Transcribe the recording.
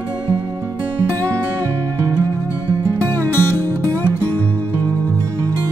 (no speech)